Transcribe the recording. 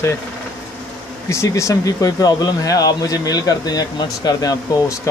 किसी किस्म की कोई प्रॉब्लम है आप मुझे मेल कर दें या कमेंट्स कर दें, आपको उसका।